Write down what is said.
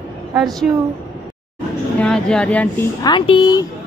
हर्षु यहाँ जा रही आंटी, आंटी।